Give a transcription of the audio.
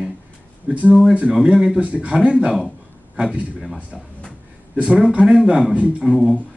うちの親父にお土産としてカレンダーを買ってきてくれました。でそれのカレンダーの。